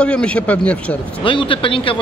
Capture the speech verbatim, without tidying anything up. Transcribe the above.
Dowiemy się pewnie w czerwcu. No i u T P Linka.